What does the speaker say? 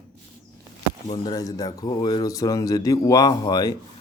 বন্ধুরা, এই যে দেখো, ও এর উচ্চারণ যদি ওয়া হয়।